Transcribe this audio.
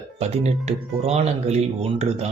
18 புராணங்களில் ஒன்றுதான்.